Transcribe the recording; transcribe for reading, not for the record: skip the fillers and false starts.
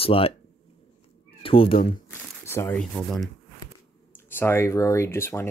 Slot. Two of them. Sorry, hold on. Sorry, Rory just wanted.